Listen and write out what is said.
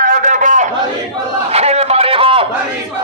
Dev, seal মারিব।